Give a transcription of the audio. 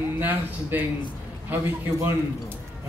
Nachzudenken, habe ich gewonnen.